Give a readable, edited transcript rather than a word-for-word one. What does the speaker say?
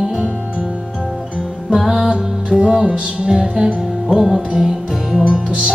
窓を閉めて表に出ようとし。